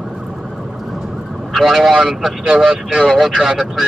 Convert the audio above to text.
21, let's stay west 2, hold traffic.